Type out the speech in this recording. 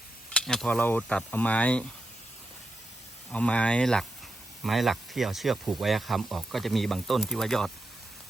เนี่ยพอเราตัดเอาไม้หลักที่เอาเชือกผูกไว้ค้ำออกก็จะมีบางต้นที่ว่ายอด